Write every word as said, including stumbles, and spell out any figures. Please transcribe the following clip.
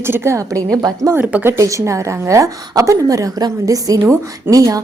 வச்சிருக்க அப்படின்னு பத்மா ஒரு பக்கம் டென்ஷன் ஆகுறாங்க. அப்போ நம்ம ரகுராம் வந்து, சீனு நீயா?